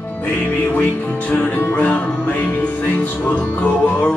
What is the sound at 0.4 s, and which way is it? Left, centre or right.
Music, left.